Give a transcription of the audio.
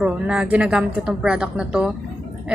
Na ginagamit ko tong product na to.